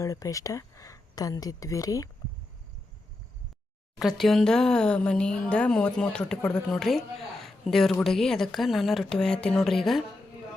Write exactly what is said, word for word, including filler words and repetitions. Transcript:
Paste ತಂದಿದ್ವಿ ರೀ. ಪ್ರತಿಯೊಂದು ಮನೆಯಿಂದ ಮೂವತ್ತು ಮೂವತ್ತು ರೊಟ್ಟಿ ಕೊಡ್ಬೇಕು ನೋಡ್ರಿ ದೇವ್ರ ಗುಡಿಗೆ. ಅದಕ್ಕೆ ನಾನು ರೊಟ್ಟಿ ಒಯ್ಯತ್ತೀನಿ ನೋಡ್ರಿ ಈಗ.